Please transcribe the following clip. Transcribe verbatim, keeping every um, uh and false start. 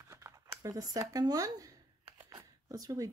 for the second one. Let's really